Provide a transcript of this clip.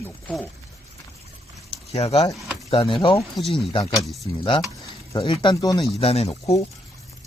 놓고 기아가 6단에서 후진 2단까지 있습니다. 그래서 1단 또는 2단에 놓고.